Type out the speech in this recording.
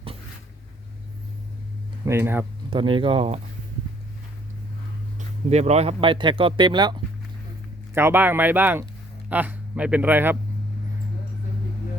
นี่นะครับ ตอนนี้ก็ เรียบร้อยครับ ใบแท็กก็เต็มแล้ว เก่าบ้างไม่บ้าง อ่ะ ไม่เป็นไรครับ